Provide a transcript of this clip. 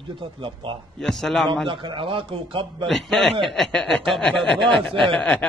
جثث الأبطال. يا سلام عليك. ذاك العراقي وقبل فمه وقبل راسه.